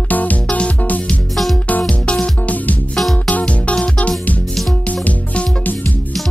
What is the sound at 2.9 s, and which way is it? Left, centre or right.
Music, centre.